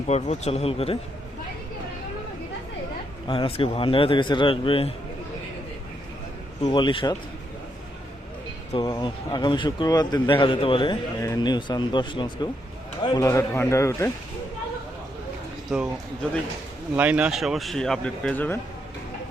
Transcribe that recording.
পরপর চলাচল করে। আর আজকে ভান্ডারা থেকে সেটা আসবে পূবালী 7। তো আগামী শুক্রবার দিন দেখা যেতে পারে নিউ সান 10 লঞ্চকেও হুলারহাট ভান্ডারা রুটে। তো যদি লাইনে আসে অবশ্যই আপডেট পেয়ে যাবেন।